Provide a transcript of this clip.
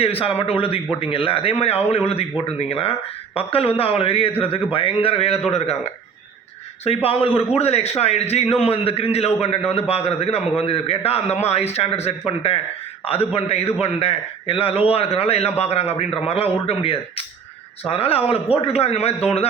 விஷாலை மட்டும் உள்ள தூக்கி போட்டிங்கல்ல, அதே மாதிரி அவங்களையும் உள்ள தூக்கி போட்டிருந்தீங்கன்னா மக்கள் வந்து அவங்கள வெறியேற்றுறதுக்கு பயங்கர வேகத்தோடு இருக்காங்க. ஸோ இப்போ அவங்களுக்கு ஒரு கூடுதல் எக்ஸ்ட்ரா ஆயிடுச்சு. இன்னும் இந்த cringe love content வந்து பார்க்குறதுக்கு நமக்கு வந்து இது கேட்டால் அந்த அம்மா high standard set பண்ணிட்டேன், அது பண்ணிட்டேன், இது பண்ணிட்டேன், எல்லாம் லோவாக இருக்கிறனால எல்லாம் பார்க்குறாங்க அப்படின்ற மாதிரிலாம் உருட்ட முடியாது. ஸோ அதனால் அவங்கள போட்டிருக்கலாம் இந்த மாதிரி தோணுது.